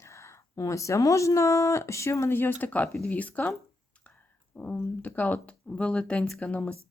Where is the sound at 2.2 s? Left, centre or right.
Left.